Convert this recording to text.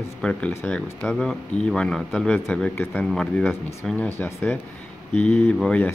Espero que les haya gustado. Y bueno, tal vez se ve que están mordidas mis uñas, ya sé. Y voy a